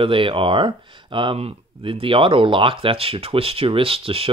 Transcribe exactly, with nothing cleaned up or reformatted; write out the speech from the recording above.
They are. Um, the, the auto lock, that's your twist your wrist to show.